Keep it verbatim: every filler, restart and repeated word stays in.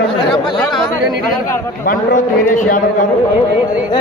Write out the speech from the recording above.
బంట్రోత్ వీరేష్ యాదవ్ గారు.